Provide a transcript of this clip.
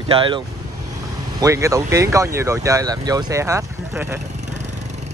Chơi luôn. Nguyên cái tủ kiến có nhiều đồ chơi làm vô xe hết.